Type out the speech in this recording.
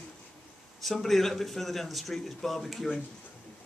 Somebody a little bit further down the street is barbecuing.